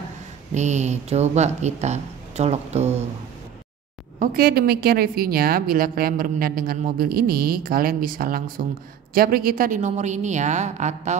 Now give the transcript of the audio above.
Nih, coba kita colok tuh. Oke, demikian reviewnya. Bila kalian berminat dengan mobil ini, kalian bisa langsung japri kita di nomor ini ya, atau